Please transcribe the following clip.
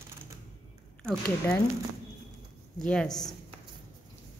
Okay, done. Yes.